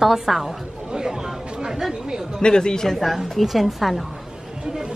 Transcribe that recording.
多少？那个是1300。 1300哦。